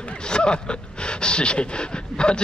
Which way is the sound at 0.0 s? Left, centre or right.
Left.